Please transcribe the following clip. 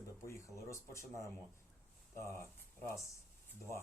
Поїхали, розпочинаємо. Так, раз, два.